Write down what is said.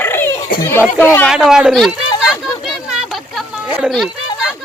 బతుకమ్మ పాట పాడుర్రి. పాడుర్రి.